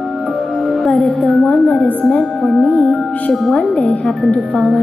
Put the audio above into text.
But if the one that is meant for me should one day happen to fall.